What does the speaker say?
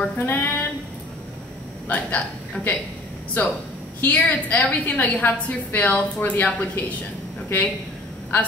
Work on it like that. Okay, so here it's everything that you have to fill for the application, okay? As